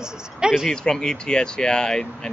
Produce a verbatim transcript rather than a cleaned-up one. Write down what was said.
Because he's from E T H, yeah, I, I.